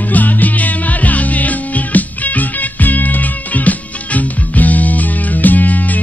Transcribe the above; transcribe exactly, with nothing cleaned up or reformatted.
Układy nie ma rady.